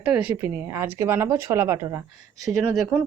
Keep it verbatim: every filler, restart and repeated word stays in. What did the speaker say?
একটা রেসিপি নিয়ে। আজকে বানাবো ছোলা বাটোরা। সেজন্য দেখুন।